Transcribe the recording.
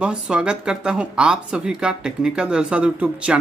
बहुत स्वागत करता हूं आप सभी का technical Irshad YouTube channel.